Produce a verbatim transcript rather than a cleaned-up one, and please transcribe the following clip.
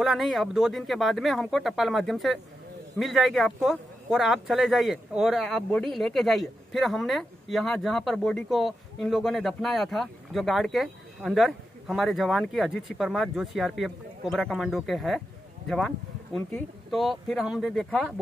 बोला नहीं, अब दो दिन के बाद में हमको टपाल माध्यम से मिल जाएगी आपको और आप चले जाइए और आप बॉडी लेके जाइए। फिर हमने यहाँ जहाँ पर बॉडी को इन लोगों ने दफनाया था, जो गार्ड के अंदर हमारे जवान की अजीत सिंह परमार जो CRPF cobra commando के है जवान उनकी, तो फिर हमने देखा।